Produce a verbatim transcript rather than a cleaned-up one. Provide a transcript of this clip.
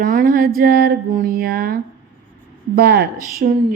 ત્રણ હજાર ગુણ્યા બાર, શૂન્ય.